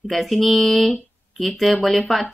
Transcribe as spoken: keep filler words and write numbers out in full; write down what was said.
Dekat sini kita boleh faktor.